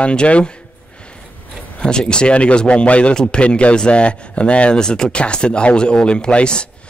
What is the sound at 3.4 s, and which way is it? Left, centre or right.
A man's voice, left.